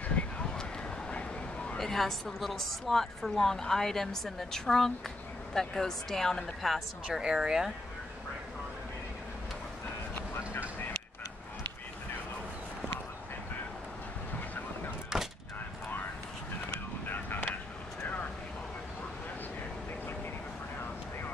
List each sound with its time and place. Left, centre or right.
0.2 s a sound: left
1.1 s vehicle: left
1.8 s speech: centre
7.1 s speech: centre
10.1 s vehicle: left
15.1 s a sound: centre
17.0 s vehicle: left